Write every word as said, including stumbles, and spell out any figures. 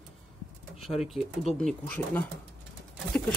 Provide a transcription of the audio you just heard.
Шарики удобнее кушать. На. А ты